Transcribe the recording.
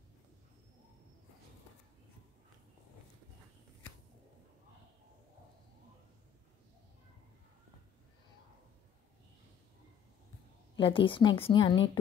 ఇలా తీసిన ఎగ్స్ని అన్ని.